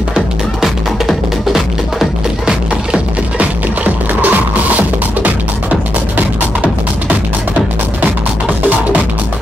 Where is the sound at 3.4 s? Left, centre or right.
Right.